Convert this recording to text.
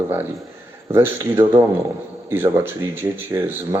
Weszli do domu i zobaczyli dziecię z